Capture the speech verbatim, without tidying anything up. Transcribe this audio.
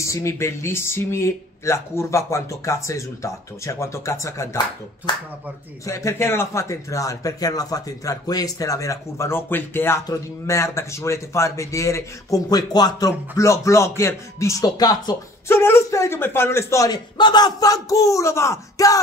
Bellissimi, bellissimi. La curva quanto cazzo è esultato, cioè quanto cazzo ha cantato tutta la partita. Cioè, perché non la fate entrare? Perché non la fate entrare? Questa è la vera curva, no quel teatro di merda che ci volete far vedere con quei quattro vlogger di sto cazzo. Sono allo stadio e fanno le storie. Ma vaffanculo, va!